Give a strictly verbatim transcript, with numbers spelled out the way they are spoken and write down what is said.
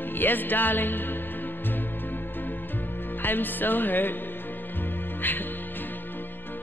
Yes, darling, I'm so hurt.